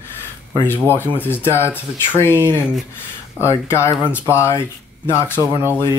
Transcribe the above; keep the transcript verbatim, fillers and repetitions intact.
Where he's walking with his dad to the train and a guy runs by, knocks over an old lady.